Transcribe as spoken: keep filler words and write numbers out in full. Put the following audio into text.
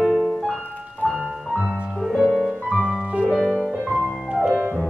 (no speech)